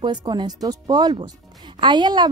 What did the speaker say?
pues con estos polvos. Ahí en la